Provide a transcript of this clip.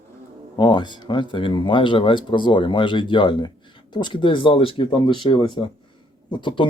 Ось, бачите, він майже весь прозорий, майже ідеальний. Трошки десь залишків там лишилося. Ну, то.